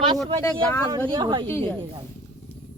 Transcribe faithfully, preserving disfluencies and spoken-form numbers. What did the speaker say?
গাছ ভর্তি যায়।